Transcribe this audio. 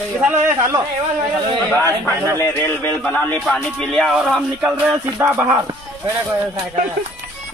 बस finally reel bill बना ली, पानी पी लिया और हम निकल रहे हैं सीधा बाहर।